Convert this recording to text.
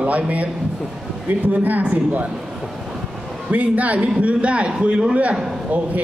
100 เมตร วิดพื้น 50 ก่อน วิ่งได้วิดพื้นได้คุยรู้เรื่องโอเค